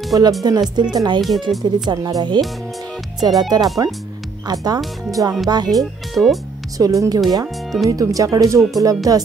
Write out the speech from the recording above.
उपलब्ध नसतील तर नाही घेतले तरी चालणार आहे. चला तर आपण आता जो आंबा आहे तो सोलून घेऊया. तुम्ही तुमच्याकडे जो उपलब्ध